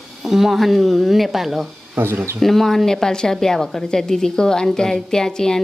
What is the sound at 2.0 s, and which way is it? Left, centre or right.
Speech, right.